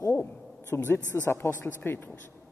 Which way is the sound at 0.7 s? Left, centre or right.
Left.